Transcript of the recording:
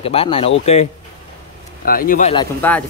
Cái bát này là ok. Đấy, như vậy là chúng ta chỉ